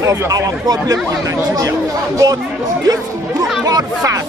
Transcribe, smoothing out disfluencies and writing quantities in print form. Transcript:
Of our problem in Nigeria. But this group called SARS.